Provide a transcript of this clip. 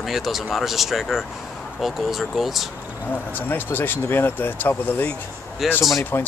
For me, it doesn't matter as a striker. All goals are goals. It's a nice position to be in at the top of the league. Yeah, so many points.